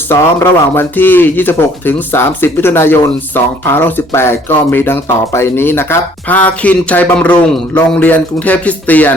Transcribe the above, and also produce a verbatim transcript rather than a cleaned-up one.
ซ้อมระหว่างวันที่ ยี่สิบหก ถึง สามสิบ มิถุนายน สองพันห้าร้อยหกสิบแปด ก็มีดังต่อไปนี้นะครับ ภาคินชัยบำรุง โรงเรียนกรุงเทพคริสเตียน